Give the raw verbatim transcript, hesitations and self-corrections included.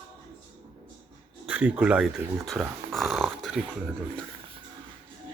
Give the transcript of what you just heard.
트리글라이드 울트라. 크, 트리글라이드 울트라.